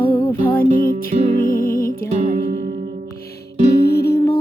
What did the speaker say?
আহ্বানে ছুঁয়ে যায়। নির্মল।